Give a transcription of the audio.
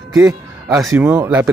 Que asumió la